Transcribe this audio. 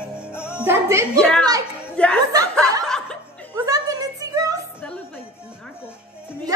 That did look like... Yes. Was that the Nitzy Girls? That looked like Narco to me.